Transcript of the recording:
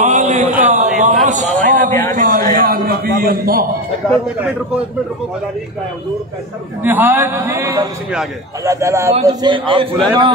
आलिका व अस्हाबिका या नबी अल्लाह। निहायत ही अल्लाह ताला आपको।